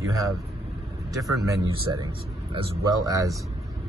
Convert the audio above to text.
You have different menu settings, as well as